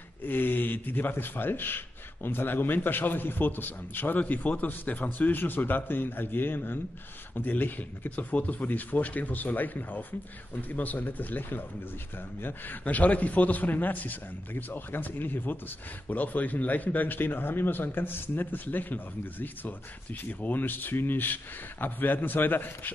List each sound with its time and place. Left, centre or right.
0.2 s a man's voice: left
12.8 s speech: left